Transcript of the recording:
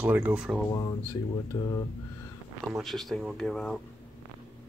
Let it go for a little while and see what how much this thing will give out.